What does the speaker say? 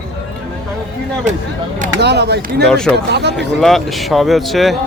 দর্শক, এগুলা সবে হচ্ছে।